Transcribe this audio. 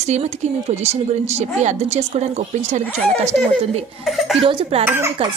శ్రీమతికి మీ position గురించి చెప్పి అర్థం చేసుకోవడానికి, ఒప్పించడానికి చాలా కష్టమవుతుంది. ఈరోజు ప్రారంభమే కలిసి.